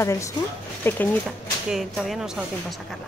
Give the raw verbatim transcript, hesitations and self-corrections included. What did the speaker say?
Del sur, pequeñita, que todavía no nos ha dado tiempo a sacarla.